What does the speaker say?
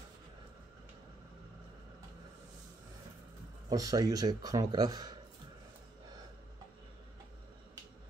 Also I use a chronograph.